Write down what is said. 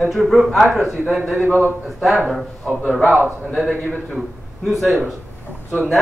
And to improve accuracy, then they develop a standard of the routes, and then they give it to new sailors. So